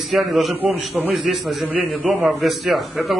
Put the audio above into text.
Христиане должны помнить, что мы здесь на земле не дома, а в гостях. Это